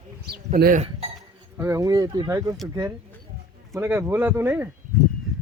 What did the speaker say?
અને હવે હું એ ભાઈ છું ઘેર, મને કાંઈ ભૂલાતું નહીં ને.